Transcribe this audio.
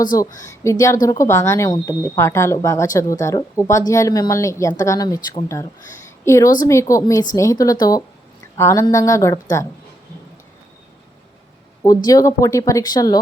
రోజు విద్యార్థులకు బాగానే ఉంటుంది. పాఠాలు బాగా చదువుతారు. ఉపాధ్యాయులు మిమ్మల్ని ఎంతగానో మెచ్చుకుంటారు. ఈరోజు మీకు మీ స్నేహితులతో ఆనందంగా గడుపుతారు. ఉద్యోగ పోటీ పరీక్షల్లో.